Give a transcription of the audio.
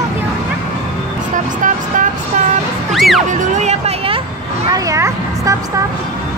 Stop, stop, stop, stop. Cuci mobil dulu ya, Pak ya. Bentar ya. Stop, stop.